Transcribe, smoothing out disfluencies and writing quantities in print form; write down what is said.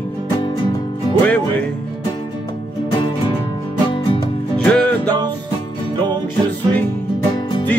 Oui, oui. Je danse, donc je suis.